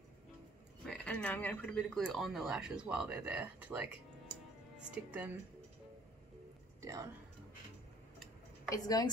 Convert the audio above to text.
Wait, and now I'm gonna put a bit of glue on the lashes while they're there to like stick them down. It's going